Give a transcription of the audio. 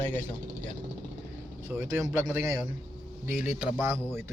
Tayo guys, no? Yan. So ito yung vlog natin ngayon. Daily trabaho. Ito.